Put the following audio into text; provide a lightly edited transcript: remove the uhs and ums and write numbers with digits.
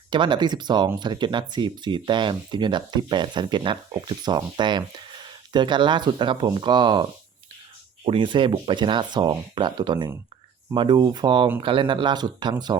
เจ้าบ้านอันดับที่ 12 37 นัด 44 แต้ม ทีมเยือนอันดับที่ 8 37 นัด 62 แต้ม เจอกันล่าสุดนะครับผมก็ อูดิเนเซ่บุกไปชนะ 2 ประตูต่อ 1 มาดูฟอร์มการเล่นนัดล่าสุดทั้ง